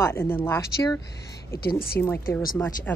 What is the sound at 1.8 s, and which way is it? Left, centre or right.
A woman's voice, centre.